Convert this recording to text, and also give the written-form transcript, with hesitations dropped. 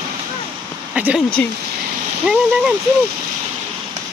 Ada anjing. Jangan, jangan, sini.